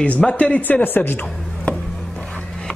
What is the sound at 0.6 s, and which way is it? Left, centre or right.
Speech, left.